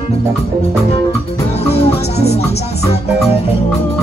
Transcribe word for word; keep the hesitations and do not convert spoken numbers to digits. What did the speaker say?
Chance, chance.